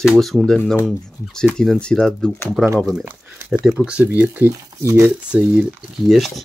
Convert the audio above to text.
Saiu a segunda, não senti na necessidade de o comprar novamente. Até porque sabia que ia sair aqui este.